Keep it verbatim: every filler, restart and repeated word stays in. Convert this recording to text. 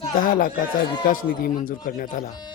दहा लाखाचा विकास निधी मंजूर करण्यात आला.